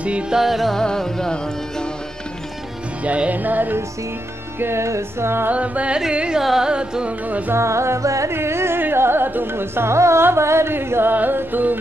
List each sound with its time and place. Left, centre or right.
0.0 s music: centre
0.4 s music: centre
0.7 s music: centre
3.0 s music: right
4.6 s music: right
5.5 s music: right
5.9 s carnatic music: centre
6.4 s music: centre
6.7 s carnatic music: centre
7.2 s music: right
7.5 s music: right
8.3 s music: right